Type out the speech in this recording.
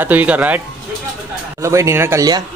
तो ये कर रहा है। चलो भाई डिनर कर लिया।